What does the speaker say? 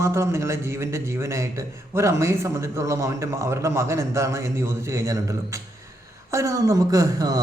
നിങ്ങളെ ജീവന്റെ ജീവനായിട്ട് ഒരമ്മയെ സംബന്ധിച്ചിടത്തോളം അവരുടെ മകൻ എന്താണ് എന്ന് ചോദിച്ചു കഴിഞ്ഞാലുണ്ടല്ലോ, അതിനൊന്നും നമുക്ക്.